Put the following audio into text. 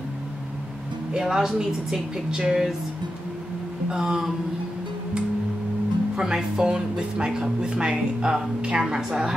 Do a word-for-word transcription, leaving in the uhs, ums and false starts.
It allows me to take pictures um, from my phone with my with my um, camera. So I